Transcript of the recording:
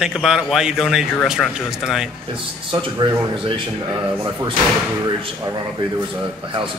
Think about it, why you donated your restaurant to us tonight. It's such a great organization. When I first came to Blue Ridge, ironically, there was a house.